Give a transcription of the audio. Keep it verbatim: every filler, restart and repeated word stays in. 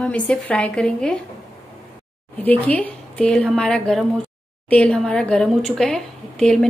हम इसे फ्राई करेंगे। देखिए तेल हमारा गरम हो तेल हमारा गरम हो चुका है। तेल में।